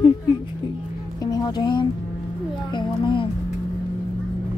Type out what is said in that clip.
Can you hold your hand? Yeah. Here, hold my hand.